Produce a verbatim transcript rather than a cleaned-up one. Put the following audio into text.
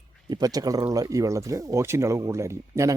ഈ പച്ച കളറുള്ള ഈ വെള്ളത്തിൽ ഓക്സിജൻ്റെ അളവ് കൂടുതലായിരിക്കും. ഞാൻ.